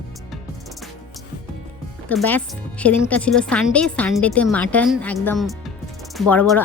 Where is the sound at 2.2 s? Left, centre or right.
Centre.